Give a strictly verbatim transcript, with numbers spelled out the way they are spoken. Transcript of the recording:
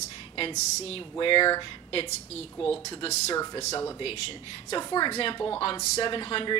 and see where it's equal to the surface elevation. So for example, on seven hundred.